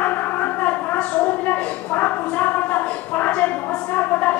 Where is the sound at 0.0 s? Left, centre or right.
Left.